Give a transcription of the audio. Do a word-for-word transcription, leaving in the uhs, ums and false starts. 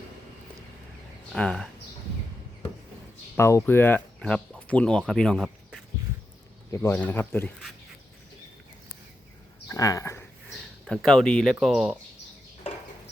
อ่า เป่าเพื่อนะครับเอาฝุ่นออกครับพี่น้องครับ เรียบร้อยแล้วนะครับตัวนี้ อ่า ทั้งเก้าดีแล้วก็